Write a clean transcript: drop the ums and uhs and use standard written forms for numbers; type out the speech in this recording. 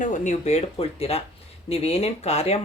ನೀವು ಬೇಡ್ಕೊಳ್ತೀರಾ, ನೀವೇನೇನು ಕಾರ್ಯ.